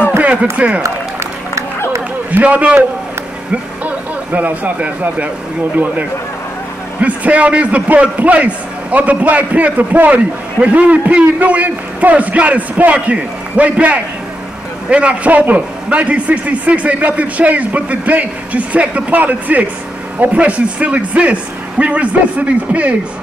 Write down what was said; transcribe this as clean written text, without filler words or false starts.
Panthertown. Do y'all know? No, stop that, stop that. We're gonna do it next. This town is the birthplace of the Black Panther Party, where Huey P. Newton first got it sparking way back in October 1966. Ain't nothing changed but the date. Just check the politics. Oppression still exists. We resisting these pigs.